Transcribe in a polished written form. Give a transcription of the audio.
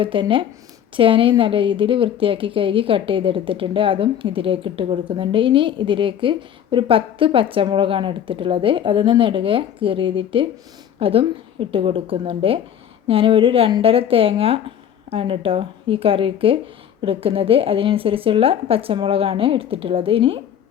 തന്നെ ചേനയും നല്ല രീതിയിൽ വൃത്തിയാക്കി കഴുകി കട്ട് ചെയ്തെടുത്തിട്ടുണ്ട്. അതും ഇതിലേക്ക് ഇട്ട് കൊടുക്കുന്നുണ്ട്. ഇനി ഇതിലേക്ക് ഒരു 10 പച്ചമുളകാണ് എടുത്തിട്ടുള്ളത്. അതൊന്ന് നെടുകെ കീറിയിട്ട് അതും ഇട്ട് കൊടുക്കുന്നുണ്ട്. ഞാനൊരു 2.5 തേങ്ങ ആണ് കേട്ടോ ഈ കറിക്ക് എടുക്കുന്നത്. അതിനനുസരിച്ചുള്ള പച്ചമുളകാണ് എടുത്തിട്ടുള്ളത്. ഇനി